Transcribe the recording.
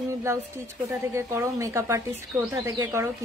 তুমি blouse stitch কোথা থেকে করো, মেকআপ আর্টিস্ট কোথা থেকে করো?